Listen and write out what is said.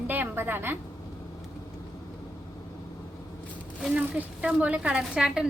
280 ആണ്. ഇത് നമുക്ക് ഇഷ്ടം പോലെ കളർ ചാർട്ട്.